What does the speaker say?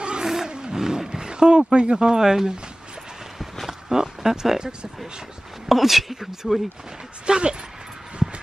Oh my god. Well, that's it. Took Sophia's shoes. Oh, Jacob's awake. Stop it!